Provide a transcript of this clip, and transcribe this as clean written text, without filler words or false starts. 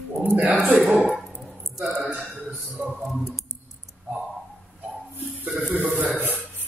我们等下最后我再来讲这个12方的意义啊，好，这个最后再讲。